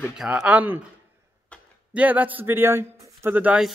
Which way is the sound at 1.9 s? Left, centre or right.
Centre.